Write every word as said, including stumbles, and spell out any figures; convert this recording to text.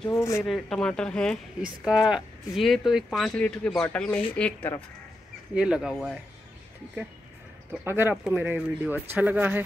जो मेरे टमाटर हैं इसका ये तो एक पाँच लीटर की बॉटल में ही एक तरफ ये लगा हुआ है, ठीक है। तो अगर आपको मेरा ये वीडियो अच्छा लगा है।